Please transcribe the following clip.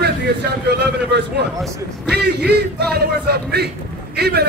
Corinthians chapter 11 and verse 1. Be ye followers of me, even